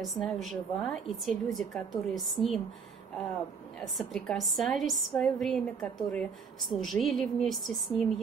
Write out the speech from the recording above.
Знаю, жива, и те люди, которые с ним соприкасались в свое время, которые служили вместе с ним.